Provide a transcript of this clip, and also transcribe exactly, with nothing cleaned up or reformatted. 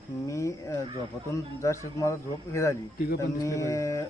मी अ, झोपातून जशी मला झोप हे झाली तर मी.